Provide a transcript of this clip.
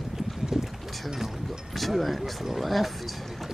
So we've got two out to the left.